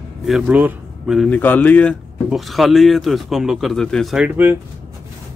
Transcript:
Air blower मैंने निकाल ली है, बॉक्स खाली है, तो इसको हम लोग कर देते हैं साइड पे।